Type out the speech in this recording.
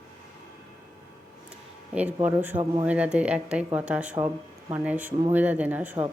এরপরও সব মহিলাদের একটাই কথা, সব মানে মহিলাদের না, সব।